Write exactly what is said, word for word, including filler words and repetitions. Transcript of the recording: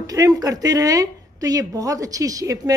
Trim करते रहें तो ये बहुत अच्छी शेप में।